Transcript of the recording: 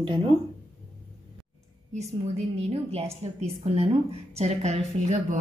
ఈ స్మూదీని నేను గ్లాస్లోకి తీసుకున్నాను. చాలా కలర్ఫుల్గా.